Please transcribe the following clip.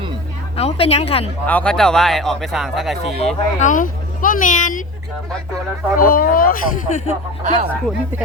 เอาเป็นหยังคัน เอาเขาเจ้าว่าให้ออกไปสร้างสังกะสี เอาบ่แมนโอ้ อ้าว